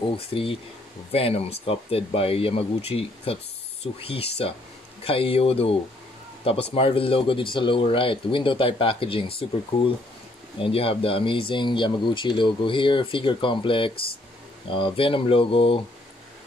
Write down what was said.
03 Venom, sculpted by Yamaguchi Katsuhisa Kaiyodo. Tapos Marvel logo dito sa lower right. Window type packaging, super cool. And you have the amazing Yamaguchi logo here, figure complex, Venom logo.